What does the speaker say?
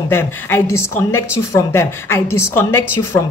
Them. I disconnect you from them. I disconnect you from